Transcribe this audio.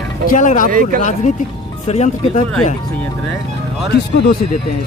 क्या लग रहा है आपको, राजनीतिक षड्यंत्र के तहत क्या है? षड्यंत्र है। और किसको दोषी देते हैं?